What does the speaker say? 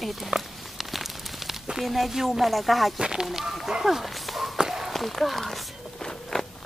Igen. Kéne egy jó meleg ágyikó neked, igaz? Igaz?